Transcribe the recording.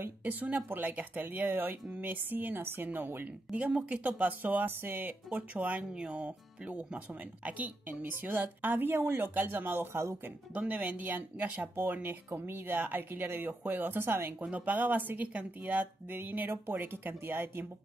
Es una por la que hasta el día de hoy me siguen haciendo bullying. Digamos que esto pasó hace 8 años plus más o menos. Aquí, en mi ciudad, había un local llamado Hadouken, donde vendían gachapones, comida, alquiler de videojuegos. Ya saben, cuando pagabas X cantidad de dinero por X cantidad de tiempo.